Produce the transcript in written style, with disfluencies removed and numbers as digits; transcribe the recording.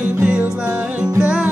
Feels like that.